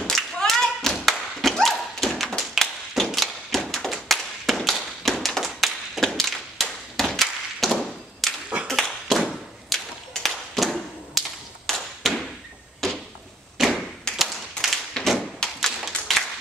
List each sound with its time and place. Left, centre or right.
0.0 s thump: centre
0.5 s tap: centre
2.6 s a sound: centre
3.2 s thump: centre
4.1 s tap: centre
6.0 s a sound: centre
8.6 s tap: centre
9.7 s a sound: centre
10.1 s tap: centre
12.8 s a sound: centre
13.6 s thump: centre
14.1 s tap: centre
15.4 s tap: centre
15.8 s clapping: centre